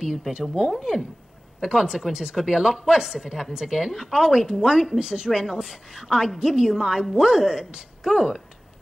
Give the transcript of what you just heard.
You'd better warn him. The consequences could be a lot worse if it happens again. Oh, it won't, Mrs. Reynolds. I give you my word. Good.